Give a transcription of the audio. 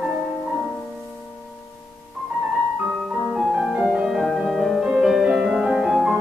(no speech)